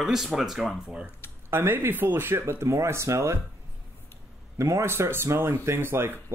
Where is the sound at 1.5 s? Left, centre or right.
Right.